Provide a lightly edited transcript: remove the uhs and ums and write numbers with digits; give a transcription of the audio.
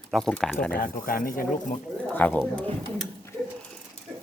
ล็อกตรงกลางก็ได้ ตรงกลางนี่จะลุกหมด ครับผม